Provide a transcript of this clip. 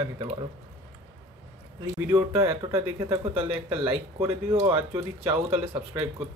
নিতে পারো। এই ভিডিওটা এতটা দেখে থাকো তাহলে একটা লাইক করে দিও, আর যদি চাও তাহলে সাবস্ক্রাইব করতে।